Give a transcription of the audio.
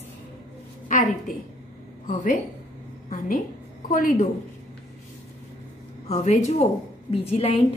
આ રીતે. હવે આને ખોલી દો. હવે જુઓ, બીજી લાઈન.